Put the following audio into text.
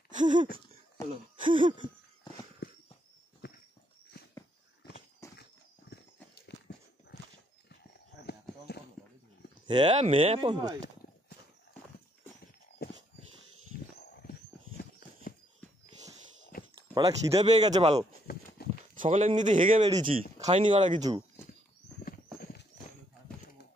হ্যাঁ মেয়ে বাড়া খিদে পেয়ে গেছে ভালো। সকালে এমনিতে হেগে বেরিয়েছি, খাইনি বাড়া কিছু।